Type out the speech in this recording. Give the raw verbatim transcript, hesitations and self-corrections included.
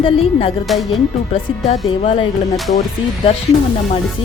ದಲ್ಲಿ ನಗರದ ಎಂಟು ಪ್ರಸಿದ್ಧ ದೇವಾಲಯಗಳನ್ನು ತೋರಿಸಿ, ದರ್ಶನವನ್ನ ಮಾಡಿಸಿ.